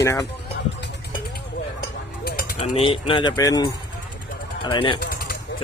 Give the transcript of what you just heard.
นะครับ อันนี้น่าจะเป็น อะไรเนี่ย